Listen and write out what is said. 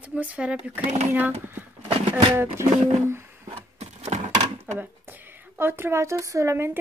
Atmosfera più carina, più... Vabbè. Ho trovato solamente